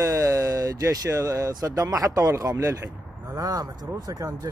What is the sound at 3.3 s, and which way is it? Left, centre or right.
Speech, right.